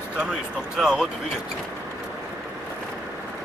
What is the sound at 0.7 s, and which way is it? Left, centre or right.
Speech, centre.